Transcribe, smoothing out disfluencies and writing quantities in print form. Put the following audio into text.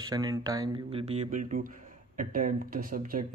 In time you will be able to attempt the subject.